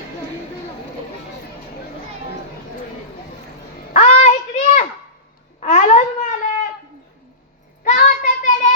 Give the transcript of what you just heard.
आ, इकडे ये. आलोच मालक. का होतं पेढे?